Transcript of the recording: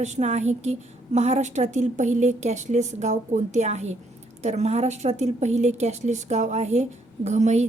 प्रश्न आहे की महाराष्ट्रातील पहिले कॅशलेस गाव कोणते आहे? तर महाराष्ट्रातील पहिले कॅशलेस गाव आहे घमई.